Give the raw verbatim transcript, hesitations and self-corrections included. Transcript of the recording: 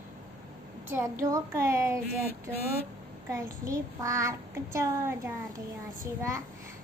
جدوں جدوں کلی پارک چ جا رہیا سیگا۔